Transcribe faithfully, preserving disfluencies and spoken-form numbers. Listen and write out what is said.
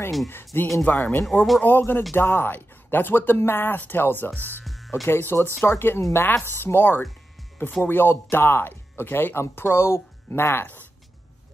The environment, or we're all gonna die. That's what the math tells us. Okay, so let's start getting math smart before we all die. Okay, I'm pro math.